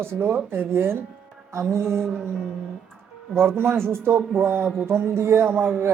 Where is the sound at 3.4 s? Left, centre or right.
Right.